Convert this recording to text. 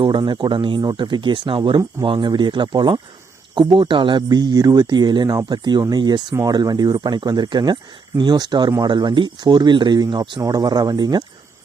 உடனுக்குடனே நோட்டிஃபிகேஷனாக வரும். வாங்க வீடியோக்குள்ள போகலாம். குபோட்டாவில் B2741S model வண்டி விற்பனைக்கு வந்திருக்குங்க. Neo star model வண்டி, 4 வீல் டிரைவிங் ஆப்ஷனோட வர்ற வண்டிங்க.